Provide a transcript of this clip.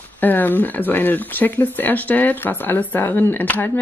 Also eine Checkliste erstellt, was alles darin enthalten